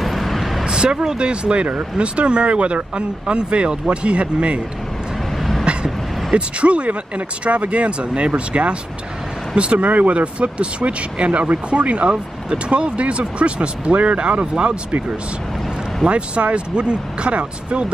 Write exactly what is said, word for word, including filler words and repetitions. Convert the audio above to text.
Several days later, Mister Merriweather un- unveiled what he had made. It's truly an extravaganza, the neighbors gasped. Mister Merriweather flipped the switch and a recording of The twelve Days of Christmas blared out of loudspeakers. Life-sized wooden cutouts filled the